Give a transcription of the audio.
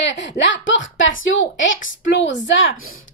La porte patio explosa.